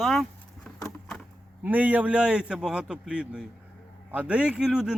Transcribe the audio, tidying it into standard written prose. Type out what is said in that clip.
Не являється багатоплідною. А деякі люди.